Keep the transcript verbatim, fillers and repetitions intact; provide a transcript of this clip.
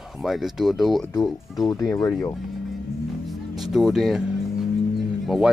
I might just do a dual, dual, dual D N radio. It's a dual D N. My wife.